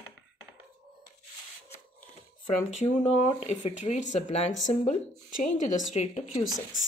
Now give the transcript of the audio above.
From Q0, if it reads a blank symbol, change the state to Q6.